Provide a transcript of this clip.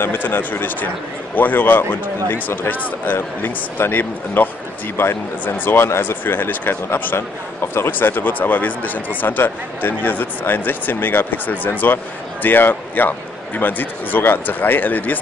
Der Mitte natürlich den Ohrhörer und links und rechts, links daneben noch die beiden Sensoren, also für Helligkeit und Abstand. Auf der Rückseite wird es aber wesentlich interessanter, denn hier sitzt ein 16-Megapixel-Sensor, der, ja, wie man sieht, sogar drei LEDs